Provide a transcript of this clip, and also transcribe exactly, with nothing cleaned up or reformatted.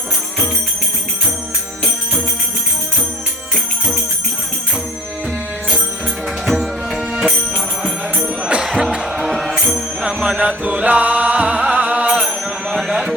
नमन तुला, नमन.